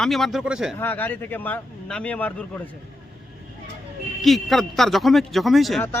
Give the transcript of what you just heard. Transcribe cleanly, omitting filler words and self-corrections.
আমি মারধর করেছে? হ্যাঁ, গাড়ি থেকে নামিয়ে মারধর করেছে। কি তার জখম হয়েছে? হ্যাঁ, তার।